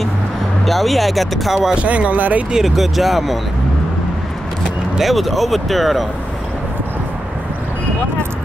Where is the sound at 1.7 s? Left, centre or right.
Right.